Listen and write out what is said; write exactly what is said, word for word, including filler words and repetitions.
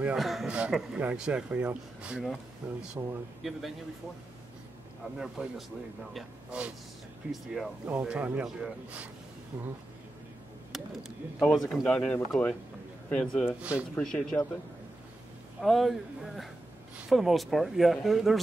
Yeah, yeah, exactly, yeah. You know? And so on. You ever been here before? I've never played in this league, no. Yeah. I was P C L. All the time, yeah. Yeah. Mm-hmm. How was it come down here, McCoy? Fans, uh, fans appreciate you out there? Uh, for the most part, yeah. There, there's